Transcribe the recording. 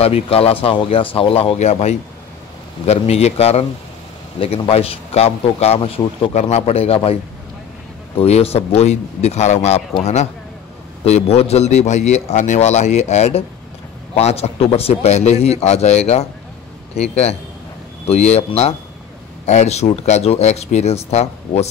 अभी काला सा हो गया, सावला हो गया भाई गर्मी के कारण, लेकिन भाई काम तो काम है, शूट तो करना पड़ेगा भाई। तो ये सब वो ही दिखा रहा हूँ मैं आपको, है ना। तो ये बहुत जल्दी भाई ये आने वाला है, ये ऐड 5 अक्टूबर से पहले ही आ जाएगा, ठीक है। तो ये अपना एड शूट का जो एक्सपीरियंस था वो।